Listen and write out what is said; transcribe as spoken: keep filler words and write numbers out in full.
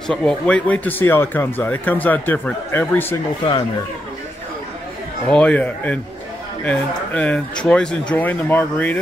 So, well, wait, wait to see how it comes out. It comes out different every single time here. Oh yeah, and and and Troy's enjoying the margarita.